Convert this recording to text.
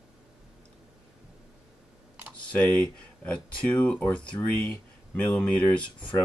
Say 2 or 3 millimeters from